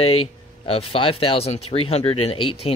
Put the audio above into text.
Of 5,318.